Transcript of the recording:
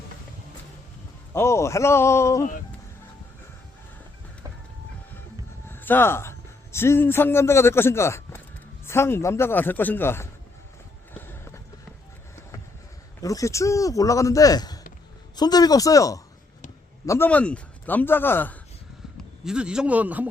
Hello. 자, 진상남자가 될 것인가, 상남자가 될 것인가. 이렇게 쭉 올라가는데 손잡이가 없어요. 남자가 이 정도는 한번.